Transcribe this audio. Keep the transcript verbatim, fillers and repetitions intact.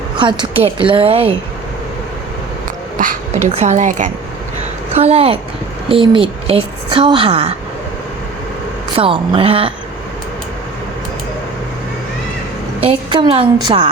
Conjugate ไปเลยไปไปดูข้อแรกกัน ข้อแรกลิมิต x เข้าหา สอง นะฮะ x กำลัง